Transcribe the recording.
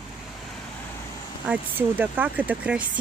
Отсюда, как это красиво.